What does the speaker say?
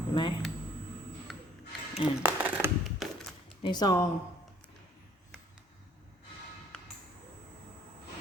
เห็นไหม ในซอง